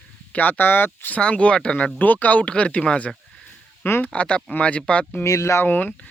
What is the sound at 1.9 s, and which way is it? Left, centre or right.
Speech, left.